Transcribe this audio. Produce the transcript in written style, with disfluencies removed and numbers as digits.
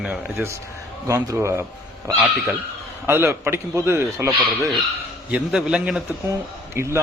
I just gone through article. அதில் படிக்கும்போது சொல்லப்படுறது, எந்த விலங்கினத்துக்கும் இல்லாத.